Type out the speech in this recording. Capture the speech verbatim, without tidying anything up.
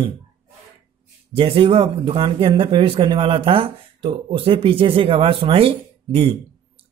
जैसे ही वह दुकान के अंदर प्रवेश करने वाला था तो उसे पीछे से एक आवाज़ सुनाई दी।